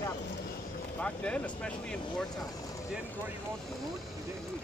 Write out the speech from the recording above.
Back then, especially in wartime, if you didn't grow your own food, you didn't eat.